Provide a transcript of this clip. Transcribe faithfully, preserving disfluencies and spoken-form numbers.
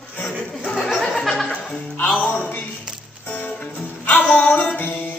I wanna be, I wanna be.